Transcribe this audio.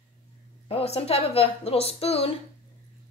Oh, some type of a little spoon.